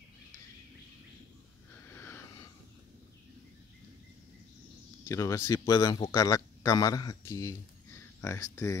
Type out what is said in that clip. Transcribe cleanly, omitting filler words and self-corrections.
Quiero ver si puedo enfocar la cámara aquí a este.